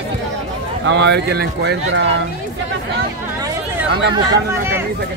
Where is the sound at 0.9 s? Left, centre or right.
Right.